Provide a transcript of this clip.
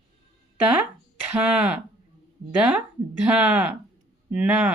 త, థ, ద, ధ, న.